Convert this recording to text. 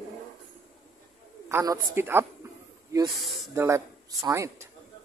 Anode speed up, use the left side.